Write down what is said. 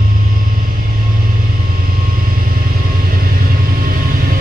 (no speech)